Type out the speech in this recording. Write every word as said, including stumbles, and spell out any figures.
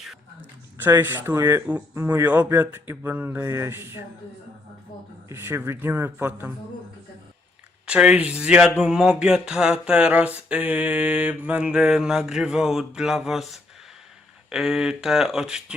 Cześć, tu je u- mój obiad i będę jeść. I się widzimy potem. Cześć, zjadłem obiad, a teraz yy, będę nagrywał dla was yy, te odcinki.